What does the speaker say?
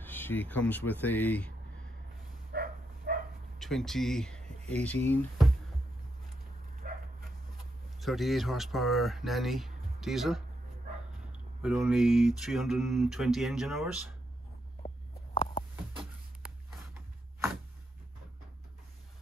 She comes with a 2018 38 horsepower Nanny diesel with only 320 engine hours.